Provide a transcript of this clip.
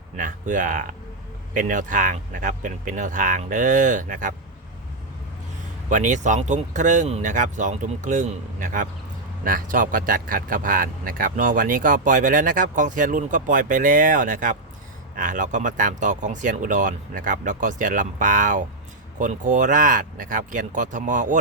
นะเพื่อ เป็นแนวทางนะครับเป็นแนวทางเด้อนะครับ วันนี้2 ทุ่มครึ่งนะครับ2 ทุ่มครึ่งนะครับ นะชอบก็จัดขัดกระพานนะครับเนอวันนี้ก็ปล่อยไปแล้วนะครับของเซียนรุ่นก็ปล่อยไปแล้วนะครับ เราก็มาตามต่อของเซียนอุดรนะครับแล้วก็เซียนลำปาวคนโคราชนะครับเซียนกทมโอ้